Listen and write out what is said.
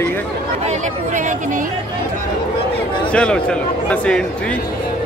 पहले पूरे हैं कि नहीं? चलो चलो, से एंट्री।